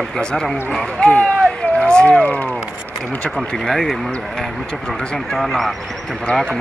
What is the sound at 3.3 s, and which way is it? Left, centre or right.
Speech, centre.